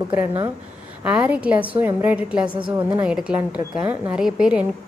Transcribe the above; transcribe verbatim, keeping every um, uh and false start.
கொடுக்குறேன்னா ஆரி கிளாஸும் எம்ப்ராய்டரி கிளாஸஸும் வந்து நான் எடுக்கலான்ட்டு இருக்கேன். நிறைய பேர் என்.